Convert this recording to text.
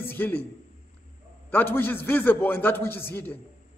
Healing, that which is visible and that which is hidden.